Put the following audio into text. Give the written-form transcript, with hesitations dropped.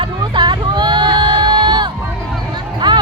ธุ สาธุ